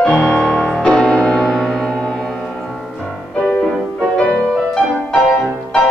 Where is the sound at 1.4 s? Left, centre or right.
Centre.